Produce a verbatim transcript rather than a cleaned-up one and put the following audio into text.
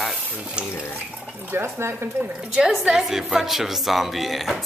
That container. Just that container. Just that Is a bunch of zombie ants.